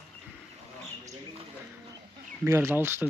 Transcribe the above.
Bu yerda 6 ta.